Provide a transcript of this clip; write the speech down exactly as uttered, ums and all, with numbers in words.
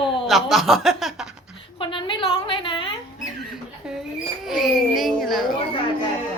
หลับต่อ คนนั้นไม่ร้องเลยนะ นิ่งอยู่แล้ว